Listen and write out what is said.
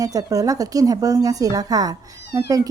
จัดเปิดลาวก็กินให้เบิ่งจั่งซี้ล่ะค่ะ มันเป็น